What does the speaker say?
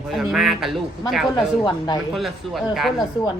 เพิ่นว่ามากับลูกคือเก่า มันคนละส่วนใด มันคนละส่วนกัน เออ คนละส่วน